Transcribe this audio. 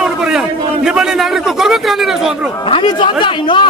नेपाली नागरिकको गर्व कहाँनिर छ हाम्रो? हामी जनता होइन।